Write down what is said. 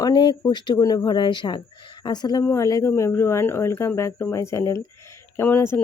অনেক পুষ্টিগুণে ভরা এই শাক। আসসালামু আলাইকুম everyone, welcome back to my channel. কেমন আছেন?